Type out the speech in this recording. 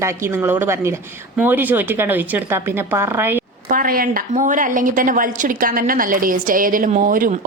ഉണ്ടാക്കി നിങ്ങളോട് പറഞ്ഞില്ല. മോര് ചോറ്റിക്കണ്ട് ഒഴിച്ചെടുത്താൽ പിന്നെ പറയണ്ട. മോരല്ലെങ്കിൽ തന്നെ വലിച്ചെടുക്കാൻ തന്നെ നല്ല ടേസ്റ്റ്. ഏതെങ്കിലും മോരും.